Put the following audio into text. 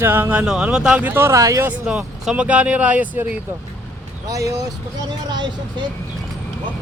Ang ano ba tawag dito? Rayos, no? So magkano yung rayos nyo rito? Rayos, magkano yung rayos yung set?